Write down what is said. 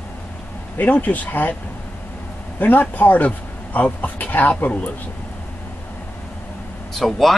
They don't just happen. They're not part of capitalism. So why